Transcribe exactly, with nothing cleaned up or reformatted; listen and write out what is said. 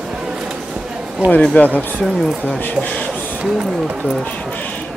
Ой, ребята, все не утащишь, все не утащишь.